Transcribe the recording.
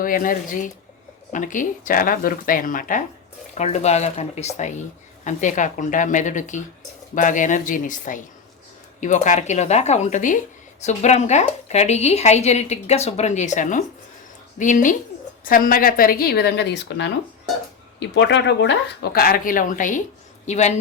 Energy మనకి చాలా దొరుకుతాయి అన్నమాట. కళ్ళు బాగా కనిపిస్తాయి. అంతేకాకుండా మెదడుకి బాగా ఎనర్జీని ఇస్తాయి. ఇవి ఒక అరకిలో దాకా ఉంటుంది. శుభ్రంగా కడిగి హైజెనిటిక్గా శుభ్రం చేశాను. దీన్ని సన్నగా తరిగి ఈ విధంగా తీసుకున్నాను. ఈ పొటాటో కూడా ఒక అరకిలో ఉంటాయి. ఇవన్నీ.